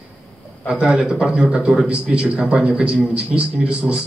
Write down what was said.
Аталия – это партнер, который обеспечивает компанию необходимыми техническими ресурсами.